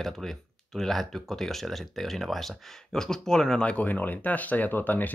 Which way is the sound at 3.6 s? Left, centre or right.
Left.